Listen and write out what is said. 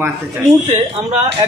এই মুহূর্তে আমরা।